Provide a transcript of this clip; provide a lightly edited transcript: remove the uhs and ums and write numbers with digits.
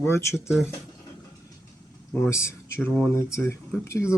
Бачите, ось червоний цей пиптик.